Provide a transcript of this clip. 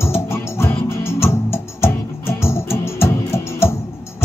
(no speech)